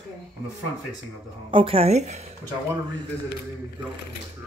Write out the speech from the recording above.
On the front facing of the home. Okay. Which I want to revisit everything we don't come through.